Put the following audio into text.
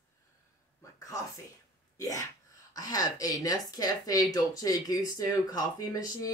My coffee. Yeah. I have a Nescafe Dolce Gusto coffee machine.